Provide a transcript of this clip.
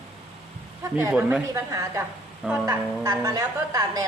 ถ้า มีผลไหม ไม่มีปัญหาจ้ะพอตัดมาแล้วก็ตากแดด